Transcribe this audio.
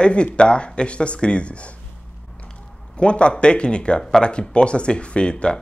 Evitar estas crises. Quanto à técnica para que possa ser feita